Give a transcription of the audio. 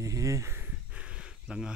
Hi langa.